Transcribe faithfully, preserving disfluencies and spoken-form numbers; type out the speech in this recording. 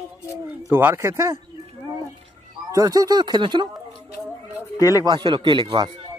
तुम्हारे खेत है? चलो चलो चलो खेत में चलो, केले के पास चलो, केले के पास।